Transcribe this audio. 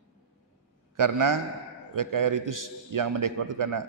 Karena WKR itu yang mendekor itu karena